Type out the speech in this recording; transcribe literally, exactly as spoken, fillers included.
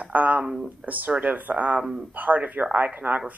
Um, sort of um, part of your iconography.